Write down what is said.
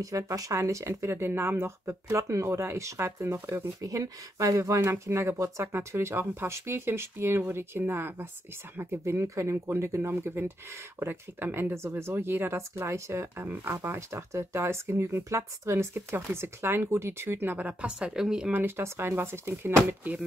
Ich werde wahrscheinlich entweder den Namen noch beplotten oder ich schreibe den noch irgendwie hin, weil wir wollen am Kindergeburtstag natürlich auch ein paar Spielchen spielen, wo die Kinder, was ich sag mal, gewinnen können. Im Grunde genommen gewinnt oder kriegt am Ende sowieso jeder das Gleiche. Aber ich dachte, da ist genügend Platz drin. Es gibt ja auch diese kleinen Goodie-Tüten, aber da passt halt irgendwie immer nicht das rein, was ich den Kindern mitgeben